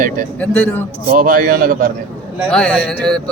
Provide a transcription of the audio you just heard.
എന്തൊരു സ്വാഭാവികമെന്നൊക്കെ പറഞ്ഞു. ആ.